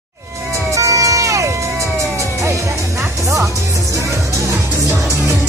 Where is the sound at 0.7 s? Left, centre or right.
Right.